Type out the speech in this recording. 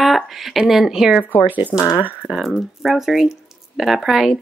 And then here, of course, is my rosary that I prayed.